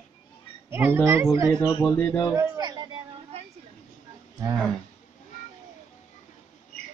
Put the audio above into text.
বল দাও, বল দিয়ে দাও, বল দিয়ে দাও। হ্যাঁ।